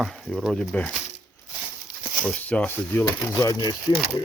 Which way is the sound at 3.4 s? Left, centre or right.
Left.